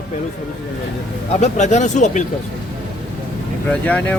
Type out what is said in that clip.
પહેલું સર્વિસ છે. આપણે પ્રજાને શું અપીલ કરશો? પ્રજાને.